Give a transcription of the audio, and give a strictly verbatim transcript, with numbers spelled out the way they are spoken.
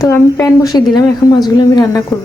তো আমি প্যান বসিয়ে দিলাম, এখন মাছগুলো আমি রান্না করব।